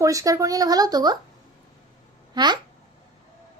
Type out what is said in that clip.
পরিষ্কার করে নিলে ভালো হতো গো। হ্যাঁ।